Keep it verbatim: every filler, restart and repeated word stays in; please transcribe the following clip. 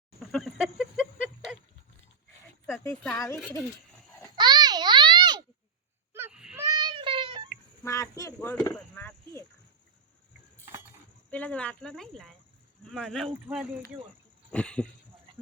સતી સાવિત્રી. મારતી એક ગોળ ઉપર મારતી એક. પેલા તો આટલા નહીં લાયા. મને ઉઠવા દેજો.